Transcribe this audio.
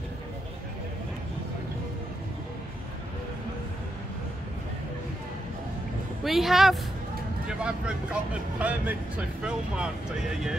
We have. You haven't got a permit to film round here, you.